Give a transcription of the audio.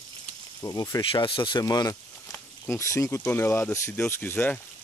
Vamos fechar essa semana com 5 toneladas, se Deus quiser.